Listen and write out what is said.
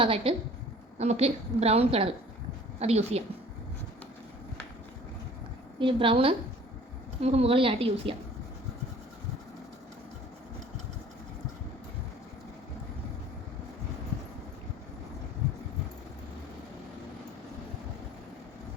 ഭാഗമായിട്ട് നമുക്ക് brown colour അത് യൂസ് ചെയ്യാം. ഈ ബ്രൗണ് നമുക്ക് മുകളിലായിട്ട് യൂസ് ചെയ്യാം.